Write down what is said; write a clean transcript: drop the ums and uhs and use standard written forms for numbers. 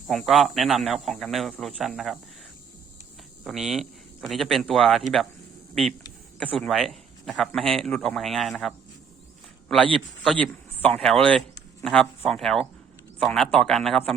ผมก็แนะนำนะครับของ Gunner Solution นะครับ ตัวนี้จะเป็นตัวที่แบบบีบกระสุนไว้นะครับ ไม่ให้หลุดออกมาง่ายๆนะครับ เวลาหยิบก็หยิบสองแถวเลยนะครับสองแถวสองนัดต่อกันนะครับสำ